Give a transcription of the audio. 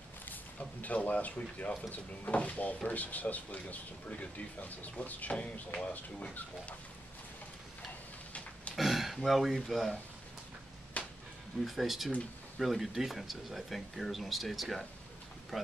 Up until last week, the offense had been moving the ball very successfully against some pretty good defenses. What's changed in the last 2 weeks, Paul? Well, we've faced two really good defenses. I think Arizona State's got probably